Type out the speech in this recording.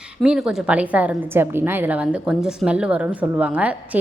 மீன் கொஞ்சம் பழசாக இருந்துச்சு அப்படின்னா இதில் வந்து கொஞ்சம் ஸ்மெல்லு வரும்னு சொல்லுவாங்க.